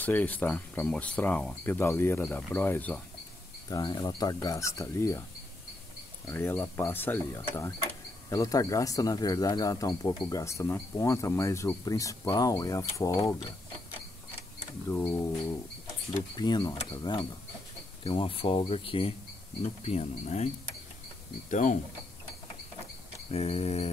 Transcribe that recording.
Vocês, tá? Pra mostrar, ó, a pedaleira da Bros, ó, tá? Ela tá gasta ali, ó. Aí ela passa ali, ó, tá? Ela tá gasta, na verdade, ela tá um pouco gasta na ponta, mas o principal é a folga do pino, ó, tá vendo? Tem uma folga aqui no pino, né? Então,